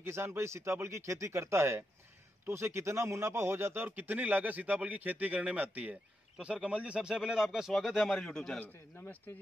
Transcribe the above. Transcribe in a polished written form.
किसान भाई सीताफल की खेती करता है तो उसे कितना मुनाफा हो जाता है और कितनी लागत सीताफल की खेती करने में आती है। तो सर कमल जी, सबसे पहले तो आपका स्वागत है हमारे यूट्यूब चैनल में। नमस्ते।